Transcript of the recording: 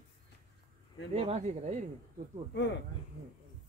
นี่มาสิก็ได้นี่ ตูดๆ เออ